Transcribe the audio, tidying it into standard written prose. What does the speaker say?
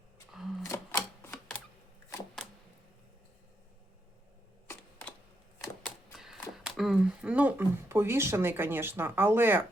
Ну, повішений, звісно, але.